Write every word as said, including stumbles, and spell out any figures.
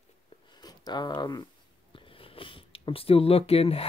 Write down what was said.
Um, I'm still looking.